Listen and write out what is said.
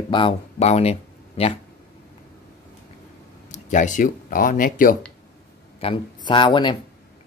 Bao bao anh em nha. Chạy xíu đó, nét chưa, cam sao anh em.